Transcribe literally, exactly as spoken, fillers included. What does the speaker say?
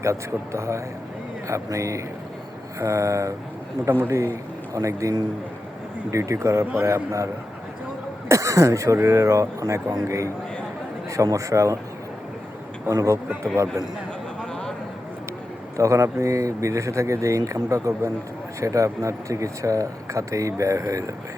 কাজ করতে হয়। আপনি মোটামুটি অনেক দিন ডিউটি করার পরে আপনার শরীরের অনেক অঙ্গেই সমস্যা অনুভব করতে পারবেন। তখন আপনি বিদেশে থেকে যে ইনকামটা করবেন, সেটা আপনার চিকিৎসা খাতেই ব্যয় হয়ে যাবে।